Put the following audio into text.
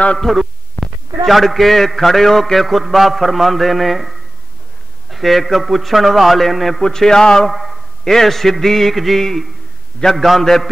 چڑھ کے کھڑے ہو کے خطبہ فرماندے نیں۔ تے اک پچھن والے نے پچھیا، اے صدیق جی، جگاں دے۔